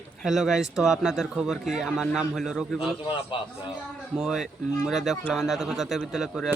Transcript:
Hello guys, তো আপনাদের খবর কি? আমার নাম হলো রকিবুল। মই মুরাদিয়া খোলাবান্ধা আদর্শ জাতীয় বিদ্যালয় পড়ে।